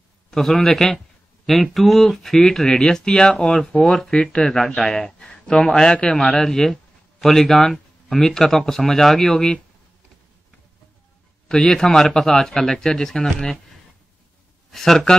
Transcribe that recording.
तो सुनो देखें, यानी 2 फीट रेडियस दिया और 4 फीट डाया है। तो हम आया कि हमारा ये पॉलीगॉन, उम्मीद करता हूँ आपको समझ आ गई होगी। तो ये था हमारे पास आज का लेक्चर जिसके अंदर हमने सर्कल।